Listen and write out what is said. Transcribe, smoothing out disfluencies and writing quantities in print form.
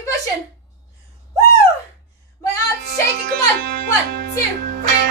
Pushing. Woo! My arms shaking. Come on. 1, 2, 3.